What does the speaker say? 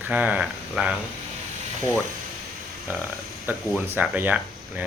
ฆ่าล้าง โคตร ตระกูลศากยะนะ